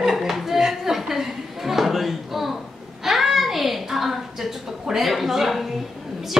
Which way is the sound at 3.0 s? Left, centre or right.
Centre.